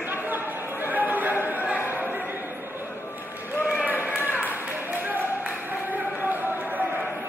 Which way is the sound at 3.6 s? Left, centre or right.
Right.